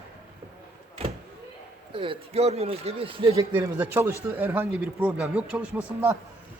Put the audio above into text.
Evet, gördüğünüz gibi sileceklerimiz de çalıştı. Herhangi bir problem yok çalışmasında.